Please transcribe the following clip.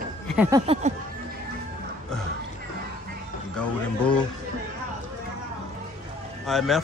Golden Bull. All right, man.